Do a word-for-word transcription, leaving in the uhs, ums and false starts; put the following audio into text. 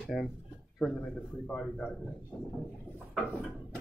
And turn them into free body diagrams.